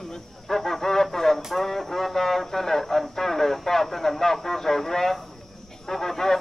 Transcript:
Pu Budu a pianpui unaute leh an tu leh faten an lakpui zawh hian Pu Budu.